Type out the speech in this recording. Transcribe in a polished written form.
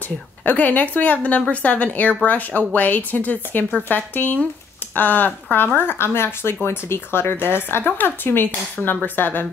Two. Okay, next we have the No. 7 Airbrush Away Tinted Skin Perfecting Primer. I'm actually going to declutter this. I don't have too many things from No. 7,